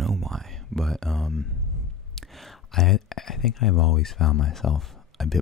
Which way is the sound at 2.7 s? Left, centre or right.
Left.